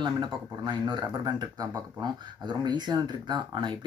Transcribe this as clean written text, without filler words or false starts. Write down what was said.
நம்ம என்ன பார்க்க போகிறோம்னா இன்னொரு rubber band trick தான் பார்க்க போகிறோம். அது ரொம்ப ஈஸியான ட்ரிக் தான். ஆனால் எப்படி